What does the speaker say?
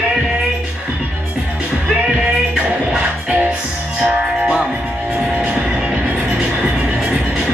Bam.